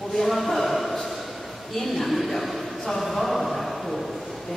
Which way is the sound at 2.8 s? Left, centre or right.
Centre.